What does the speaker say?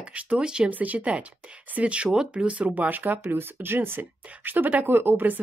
Что с чем сочетать? Свитшот плюс рубашка плюс джинсы. Чтобы такой образ